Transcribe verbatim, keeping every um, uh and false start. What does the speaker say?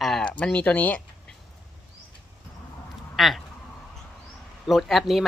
อ่า มันมีตัวนี้ อ่ะ โหลดแอปนี้มา